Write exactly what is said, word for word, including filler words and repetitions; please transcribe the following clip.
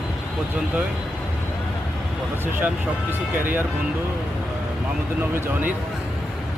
পর্যন্তই। Photo session সব কিছু ক্যারিয়ার বন্ধু মাহমুদুন নবী জনির।